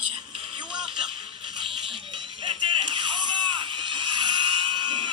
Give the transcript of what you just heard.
You're welcome. That did it! Hold on!